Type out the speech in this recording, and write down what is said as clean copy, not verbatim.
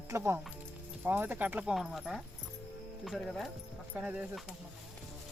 కట్ల పాము, పాము అయితే కట్ల పాము అనమాట. చూసారు కదా, పక్కనే వేసేసుకుంటున్నాం.